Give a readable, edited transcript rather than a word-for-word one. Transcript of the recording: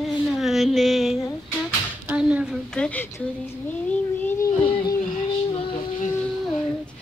I never been to these weeny, weeny, weeny, weeny woods.